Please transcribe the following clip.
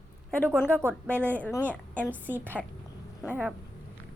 แล้วทุกคนก็กดไปเลยตรงเนี้ย MC Pack นะครับ